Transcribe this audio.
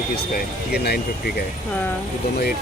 Rupees का है, ये 950 का है। ये दोनों 8।